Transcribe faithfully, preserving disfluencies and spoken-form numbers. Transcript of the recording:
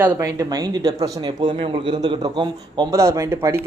Point, mind depression எப்போதுமே உங்களுக்கு இருந்துகிட்டு இருக்கும். ஒன்பதாவது பாயிண்ட், படிக்க.